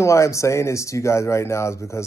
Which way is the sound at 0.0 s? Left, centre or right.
Left.